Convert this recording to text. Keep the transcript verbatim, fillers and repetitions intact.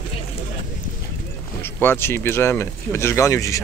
Już płaci i bierzemy. Będziesz gonił dzisiaj.